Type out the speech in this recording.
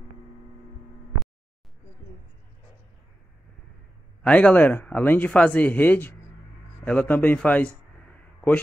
Aí, galera, além de fazer rede, ela também faz coxa.